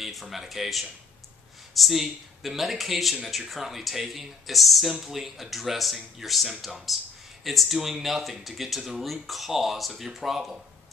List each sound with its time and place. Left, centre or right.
0.0 s speech: centre